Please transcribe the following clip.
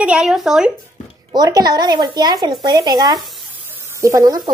De aerosol, porque a la hora de voltear se nos puede pegar y pues no nos